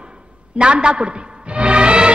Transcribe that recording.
நான் தான் கொடுத்தேன்.